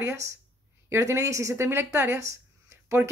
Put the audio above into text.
Y ahora tiene 17.000 hectáreas porque